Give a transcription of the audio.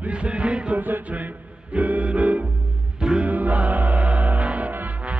Say here comes the train, do do do.